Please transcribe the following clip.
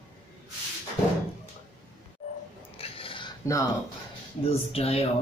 Now this diode.